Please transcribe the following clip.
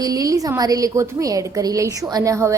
લીલી સમારેલી કોથમીર એડ કરી લઈશું અને હવે.